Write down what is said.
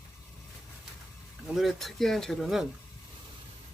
오늘의 특이한 재료는